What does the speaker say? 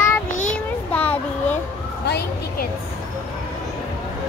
Daddy, where's Daddy? Buying tickets.